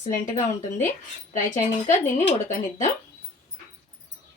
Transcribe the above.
ఎక్సలెంట్గా ఉంటుంది. ట్రై చేయండి. ఇంకా దీన్ని ఉడకనిద్దాం.